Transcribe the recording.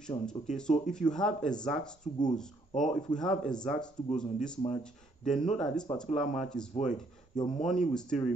Okay, so if you have exact 2 goals, or if we have exact 2 goals on this match, then know that this particular match is void. Your money will still remain.